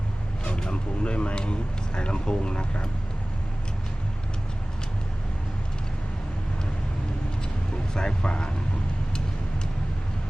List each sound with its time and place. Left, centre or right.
0.7 s speech: left
7.9 s speech: left